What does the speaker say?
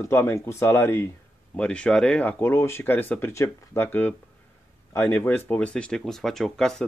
Sunt oameni cu salarii mărișoare acolo și care se pricep, dacă ai nevoie, îți povestește cum se face o casă.